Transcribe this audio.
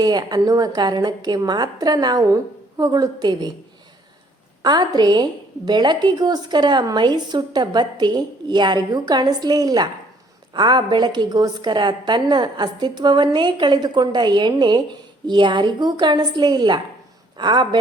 ಅನ್ನುವ ಕಾರಣಕ್ಕೆ ಮಾತ್ರ ನಾವು ಹೊಗಳುತ್ತೇವೆ. ಆದರೆ ಬೆಳಕಿಗೋಸ್ಕರ ಮೈ ಸುಟ್ಟ ಬತ್ತಿ ಯಾರಿಗೂ ಕಾಣಿಸ್ಲೇ ಇಲ್ಲ. ಆ ಬೆಳಕಿಗೋಸ್ಕರ ತನ್ನ ಅಸ್ತಿತ್ವವನ್ನೇ ಕಳೆದುಕೊಂಡ ಎಣ್ಣೆ ಯಾರಿಗೂ ಕಾಣಿಸ್ಲೇ ಇಲ್ಲ. ಆ.